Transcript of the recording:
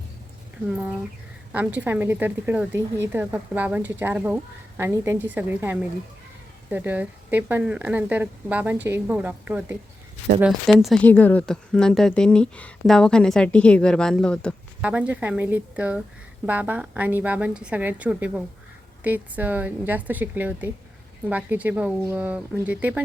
मग आमची फॅमिली तर तिकडं होती, इथं फक्त बाबांचे चार भाऊ आणि त्यांची सगळी फॅमिली. तर ते पण नंतर बाबांचे एक भाऊ डॉक्टर होते, तर त्यांचं हे घर होतं. नंतर त्यांनी दवाखान्यासाठी हे घर बांधलं होतं. बाबांच्या फॅमिलीत बाबा आणि बाबांचे सगळ्यात छोटे भाऊ तेच जास्त शिकले होते. बाकीचे भाऊ म्हणजे ते पण.